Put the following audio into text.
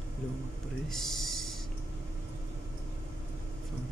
Long press.